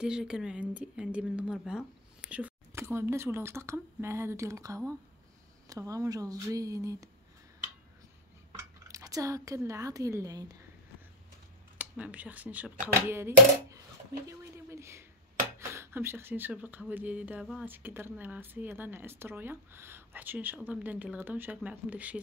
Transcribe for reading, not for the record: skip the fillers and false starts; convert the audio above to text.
Déjà كانوا عندي منهم 4. شوف قلت لكم البنات ولاو طقم مع هادو ديال القهوة، vraiment جاو زوينين حتى هكا العاطيه للعين. ما نمشي أختي نشرب القهوة ديالي. ويلي ويلي ويلي، غنمشي أختي نشرب القهوة ديالي دابا، عرفتي كيضرني راسي. يلا نعست رويا واحد شوية ان شاء الله نبدا ندير الغدا ونشارك معكم داكشي.